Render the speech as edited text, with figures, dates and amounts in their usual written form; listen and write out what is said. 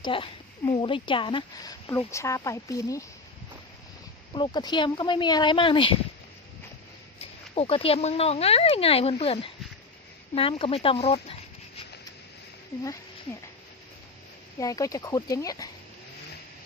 จะหมูเลยจ่านะ ปลูกช้าไปปีนี้ ปลูกกระเทียมก็ไม่มีอะไรมากเลย ปลูกกระเทียมเมืองนอกง่ายง่ายเพื่อนๆ น้ำก็ไม่ต้องรด เห็นไหมเนี่ย ยายก็จะขุดอย่างเงี้ย